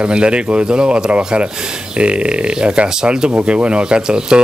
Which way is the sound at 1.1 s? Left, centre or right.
Right.